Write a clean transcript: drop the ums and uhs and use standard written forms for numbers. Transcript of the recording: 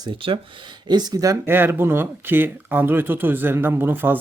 Bahsedeceğim. Eskiden eğer bunu ki Android Auto üzerinden bunu fazla